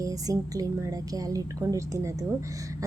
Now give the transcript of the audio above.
Sync clean ಮಾಡೋಕ್ಕೆ ಅಲ್ಲಿ ಇಟ್ಕೊಂಡಿರ್ತೀನಿ ಅದು.